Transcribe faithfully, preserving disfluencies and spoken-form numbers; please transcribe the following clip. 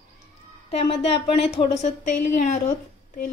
त्यामध्ये आपण हे थोडंसं तेल घेणार आहोत. तेल.